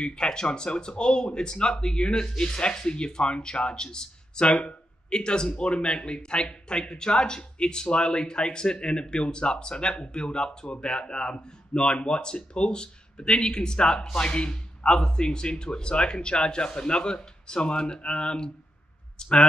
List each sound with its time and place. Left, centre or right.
0.0 s speech: left